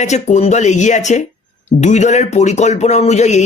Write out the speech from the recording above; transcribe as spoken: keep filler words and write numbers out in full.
ম্যাচে কোন দল এগিয়ে আছে, দুই দলের পরিকল্পনা অনুযায়ী এই।